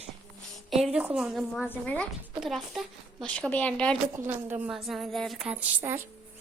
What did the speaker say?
Evde kullandığım malzemeler. Bu tarafta başka bir yerlerde kullandığım malzemeler arkadaşlar.